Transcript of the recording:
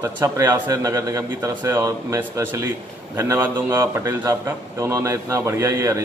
अच्छा प्रयास है नगर निगम की तरफ से और मैं स्पेशली धन्यवाद दूंगा पटेल साहब का कि उन्होंने इतना बढ़िया ये।